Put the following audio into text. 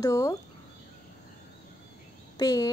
दो पेड़।